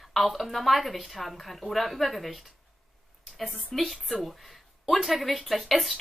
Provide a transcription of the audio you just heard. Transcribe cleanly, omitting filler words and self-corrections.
auch im Normalgewicht haben kann oder im Übergewicht. Es ist nicht so, Untergewicht gleich.